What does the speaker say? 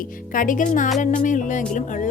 കടികൾ നാലെണ്ണമേ ഉള്ളെങ്കിലും ഉള്ള